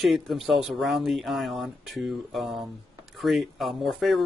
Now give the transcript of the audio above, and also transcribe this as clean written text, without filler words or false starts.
Themselves around the ion to create a more favorable.